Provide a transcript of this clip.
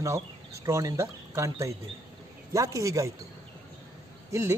ನಾವು ಸ್ಟ್ರಾನಿಂದ ಕಾಣ್ತಾ ಇದ್ದೇವೆ. ಯಾಕೆ ಹೀಗಾಯಿತು? ಇಲ್ಲಿ.